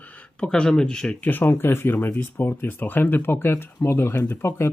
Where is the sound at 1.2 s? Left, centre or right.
Left.